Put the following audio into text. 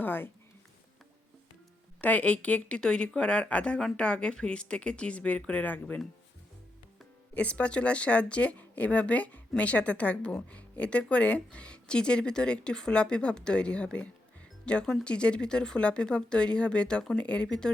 হয়। তাই এই কেকটি তৈরি করার আধা ঘন্টা আগে ফ্রিজ থেকে চিজ বের করে রাখবেন। স্প্যাচুলার সাহায্যে এভাবে মেশাতে থাকবো, এতে করে চিজের ভিতর একটি ফ্লাফি ভাব তৈরি হবে। যখন চিজের ভিতর ফ্লাফি ভাব তৈরি হবে তখন এর ভিতর